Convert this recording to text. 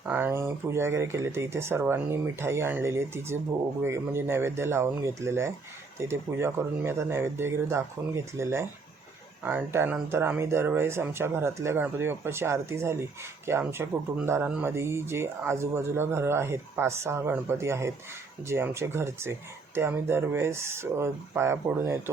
आणि पूजा वगैरे केली. तर इथे सर्वांनी मिठाई आणलेली आहे, तिचे भोग वगैरे म्हणजे नैवेद्य लावून घेतलेलं आहे. तिथे पूजा करून मी आता नैवेद्य वगैरे दाखवून घेतलेलं आहे. आणि त्यानंतर आम्ही दरवेळेस आमच्या घरातल्या गणपती बाप्पाची आरती झाली की आमच्या कुटुंबदारांमध्ये जे आजूबाजूला घरं आहेत, 5-6 गणपती आहेत जे आमचे घरचे, ते आम्ही दरवेळेस पाया पडून येतो.